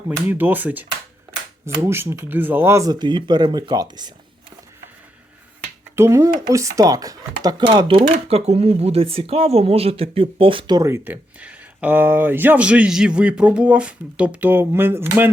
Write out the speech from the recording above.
Мені досить зручно туди залазити і перемикатися. Тому ось так. Така доробка, кому буде цікаво, можете повторити. Я вже її випробував, тобто в мене.